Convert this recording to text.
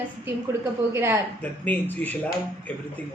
ரகசியத்தையும் கொடுக்க போகிறார். That means you shall have everything.